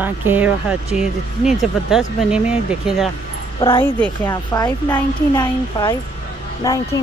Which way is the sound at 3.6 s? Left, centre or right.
Centre.